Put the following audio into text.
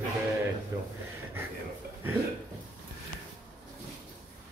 Perfetto.